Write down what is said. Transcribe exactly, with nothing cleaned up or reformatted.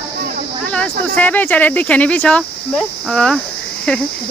Hello तू से बेचारे दिखे नहीं भी छो। मैं।